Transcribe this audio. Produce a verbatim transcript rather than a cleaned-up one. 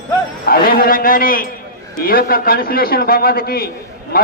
అదే విధంగానే ఈ యొక్క కన్సలేషన్ బహుమతికి.